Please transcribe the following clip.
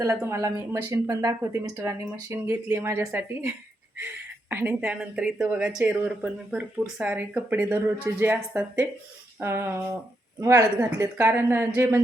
चला, तुम्हाला मी मशीन पण दाखवते. मिस्टरांनी मशीन घेतली आहे माझ्यासाठी. आणि त्यानंतर इथं बघा, चेअरवर पण मी भरपूर सारे कपडे दररोजचे जे असतात ते वाळत घातलेत, कारण जे म्हणजे.